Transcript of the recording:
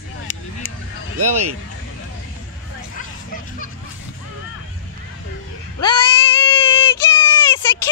Lily. Lily! Yay! Say.